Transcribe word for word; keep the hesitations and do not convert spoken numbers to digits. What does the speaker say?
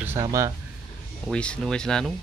Bersama Wisnu Wislanu.